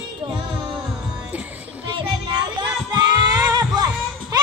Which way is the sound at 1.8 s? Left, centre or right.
Right.